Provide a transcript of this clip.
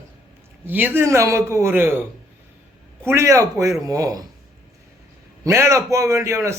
இது நமக்கு ஒரு குழியாக போயிருமோ, மேலே போக வேண்டியவனை.